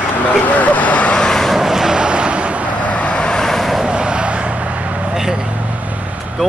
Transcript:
I'm at work. Hey.